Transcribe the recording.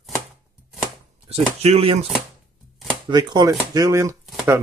Is it julienne? Do they call it julienne? Don't